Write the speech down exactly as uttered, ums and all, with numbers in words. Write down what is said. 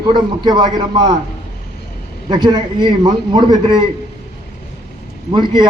ಕೂಡ ಮುಖ್ಯವಾಗಿ ನಮ್ಮ ದಕ್ಷಿಣ ಈ ಮಂಗ್ ಮೂಡುಬಿದ್ರಿ, ಮುಲ್ಕಿ.